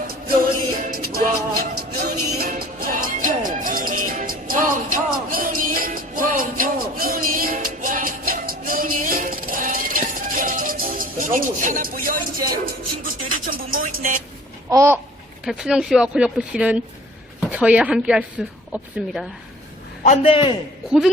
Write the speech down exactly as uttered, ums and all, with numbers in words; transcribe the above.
눈이 와 눈이 와 눈이 펑펑 눈이 펑펑 눈이 와 눈이 와 하나 보여 이제 친구들이 전부 모이네. 어, 배춘영 씨와 권혁부 씨는 저희와 함께 할 수 없습니다. 안 돼! 고등.